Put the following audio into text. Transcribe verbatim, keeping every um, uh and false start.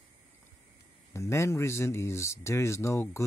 The main reason is there is no good.